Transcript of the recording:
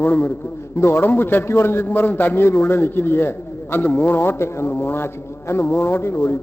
மூணும் இருக்கு. இந்த உடம்பு சட்டி உடஞ்சிருக்கும் பாருங்க, தண்ணீர் உள்ள நிற்கலையே, அந்த மூணு ஓட்டை, அந்த மூணு ஆசைக்கு அந்த மூணு ஓட்டையில் ஒளி.